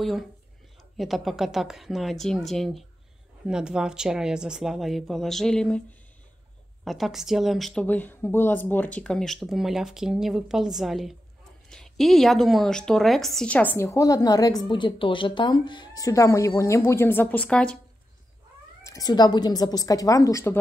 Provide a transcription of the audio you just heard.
Это пока так на один день, на два. Вчера я заслала и положили мы. А так сделаем, чтобы было с бортиками, чтобы малявки не выползали. И я думаю, что Рекс, сейчас не холодно, Рекс будет тоже там. Сюда мы его не будем запускать. Сюда будем запускать Ванду, чтобы